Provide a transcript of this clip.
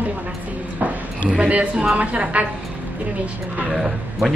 Terima kasih kepada semua masyarakat Indonesia. Ya.